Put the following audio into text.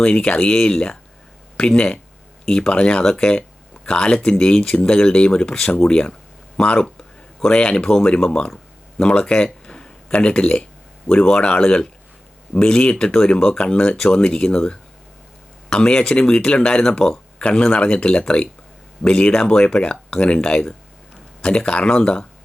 എനിക്കറിയേയില്ല. പിന്നെ ഈ പറഞ്ഞ അതൊക്കെ കാലത്തിന്റെയും ചിന്തകളുടെയും ഒരു പ്രശ്നം കൂടിയാണ്. മാറും, കുറേ അനുഭവം വരുമ്പം മാറും. നമ്മളൊക്കെ കണ്ടിട്ടില്ലേ ഒരുപാട് ആളുകൾ ബലിയിട്ടിട്ട് വരുമ്പോൾ കണ്ണ് ചുവന്നിരിക്കുന്നത്. അമ്മയും അച്ഛനും വീട്ടിലുണ്ടായിരുന്നപ്പോൾ കണ്ണ് നിറഞ്ഞിട്ടില്ല അത്രയും. ബലിയിടാൻ പോയപ്പോഴാണ് അങ്ങനെ ഉണ്ടായത്. അതിന്റെ കാരണം എന്താ?